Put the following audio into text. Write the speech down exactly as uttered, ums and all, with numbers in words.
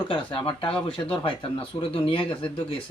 দরকার আছে, আমার টাকা পয়সা দর পাইতাম না, চোরে তো নিয়ে গেছে তো গেছে।